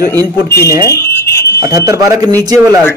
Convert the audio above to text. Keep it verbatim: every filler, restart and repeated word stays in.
जो input pin है अठहत्तर बारह के नीचे वाला।